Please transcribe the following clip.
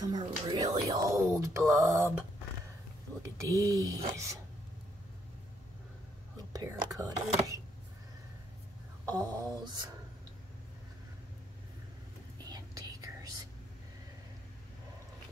Some are really old, blub. Look at these. Little pair of cutters. Awls. Antiquers.